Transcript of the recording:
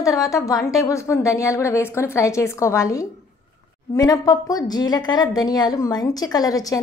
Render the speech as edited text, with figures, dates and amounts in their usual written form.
తర్వాత 1 table spoon ధనియాలు కూడా వేసుకొని ఫ్రై చేసుకోవాలి. మినపప్పు, జీలకర్ర, ధనియాలు మంచి కలర్ వచ్చేంత.